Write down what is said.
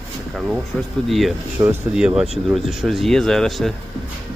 Так, ну щось тут є. Щось тут є, бачу, друзі. Щось є, зараз ще.